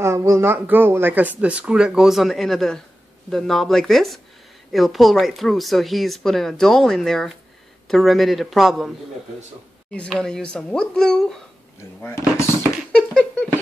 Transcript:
Will not go, like the screw that goes on the end of the knob like this. It'll pull right through. So he's putting a dowel in there to remedy the problem. Give me a pencil. He's going to use some wood glue. And wax.